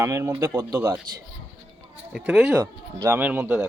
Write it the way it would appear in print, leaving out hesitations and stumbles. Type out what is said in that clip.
ড্রামের মধ্যে পদ্ম গাছ দেখতে পেয়েছো? ড্রামের মধ্যে দেখো।